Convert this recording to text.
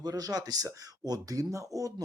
Виражатися один на одного.